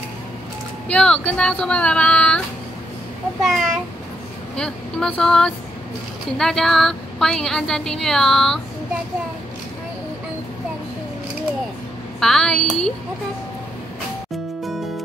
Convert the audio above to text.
哟，跟大家说拜拜吧。拜拜。哟，你们说，请大家欢迎按赞订阅哦。请大家欢迎按赞订阅。拜。拜拜。